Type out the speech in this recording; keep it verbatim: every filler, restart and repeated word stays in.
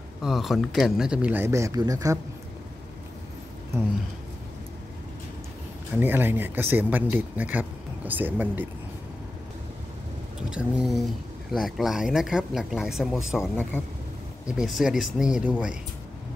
อ๋อขอนแก่นน่าจะมีหลายแบบอยู่นะครับ อืม อันนี้อะไรเนี่ยเกษมบัณฑิตนะครับเกษมบัณฑิต ก็จะมีหลากหลายนะครับ หลากหลายสโมสรนะครับ นี่มีเสื้อดิสนีย์ด้วย